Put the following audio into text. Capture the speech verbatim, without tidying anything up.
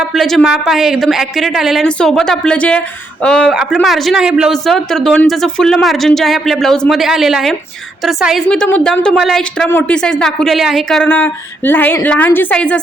आपलं जे माप आहे एकदम ॲक्युरेट आलेलं आहे आणि सोबत आपलं जे आपलं मार्जिन आहे ब्लाऊजचं, तर दोन इंचाचं फुल मार्जिन जे आहे आपल्या ब्लाऊजमध्ये आलेलं आहे. तर साईज मी तर मुद्दाम तुम्हाला एक्स्ट्रा मोठी साईज दाखवलेली आहे, कारण लहान लहान जी साईज.